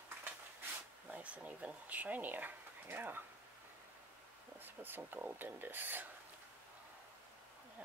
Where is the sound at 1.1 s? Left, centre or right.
Right.